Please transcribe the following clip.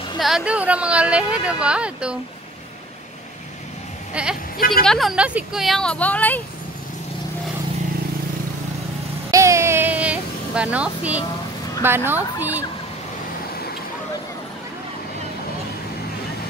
Ndak ado urang manggaleh doh, baa tu. Eh, nyo tingga Honda siko yang awak bawa lai. Eh, Banovi, Banovi.